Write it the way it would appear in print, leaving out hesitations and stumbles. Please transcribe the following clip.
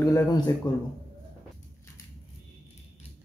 এগুলো এখন চেক করব।